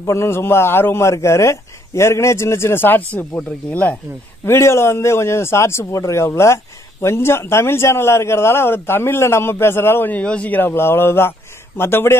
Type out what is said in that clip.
பண்ணணும்னு ரொம்ப ஆர்வமாக இருக்காரு. ஏற்கனவே சின்ன சின்ன ஷார்ட்ஸ் போட்டிருக்கீங்களா, வீடியோவில் வந்து கொஞ்சம் ஷார்ட்ஸ் போட்டிருக்காப்புல. கொஞ்சம் தமிழ் சேனலாக இருக்கிறதால அவர் தமிழில் நம்ம பேசுறதால கொஞ்சம் யோசிக்கிறாப்புல, அவ்வளவுதான். மற்றபடி.